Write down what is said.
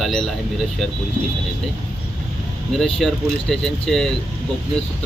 आलेला आहे मिरज शहर पोलीस स्टेशन येथे. मिरज शहर पोलीस स्टेशनचे गोपनीय सूत्र.